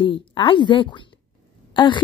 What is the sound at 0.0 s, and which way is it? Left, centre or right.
A woman's voice, centre.